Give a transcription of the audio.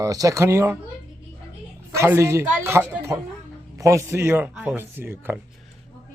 Second year? College. College. First year, first year college.